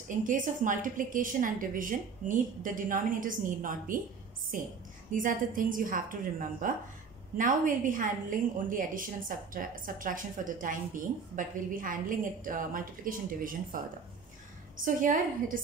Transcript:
In case of multiplication and division, the denominators need not be same. These are the things you have to remember. Now we'll be handling only addition and subtraction for the time being, but we'll be handling it multiplication division further. So here it is.